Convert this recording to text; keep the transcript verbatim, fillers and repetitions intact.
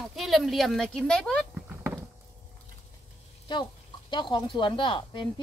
ที่เหลี่ยมๆนะกินได้เบิด เจ้าเจ้าของสวนก็เป็น